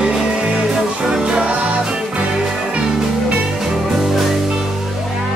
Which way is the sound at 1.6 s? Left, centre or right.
Right.